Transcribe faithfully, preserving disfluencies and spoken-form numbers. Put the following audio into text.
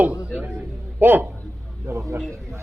Oldu. On.